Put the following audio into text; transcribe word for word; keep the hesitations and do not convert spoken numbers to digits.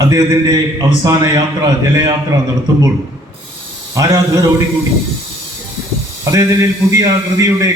അദ്ദേഹത്തിന്റെ അവസാന യാത്ര, ജലയാത്ര നടത്തുമ്പോൾ ആരാധകർ ഓടിക്കൂടി. അദ്ദേഹത്തിന്റെ പുതിയ കൃതിയുടെ.